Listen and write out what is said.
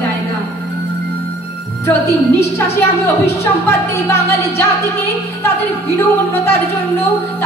যায় না। প্রতি নিঃশ্বাসে আমি অভিসম্পাদ দেই বাঙালি জাতিকে তাদের হীনমন্যতার জন্য।